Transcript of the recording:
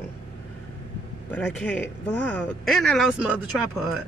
But I can't vlog. And I lost my other tripod.